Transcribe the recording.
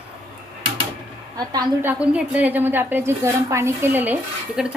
आता तांदूळ टाकून घेतलं. याच्यामध्ये आपले जे गरम पाणी केलेलं आहे तिकडे.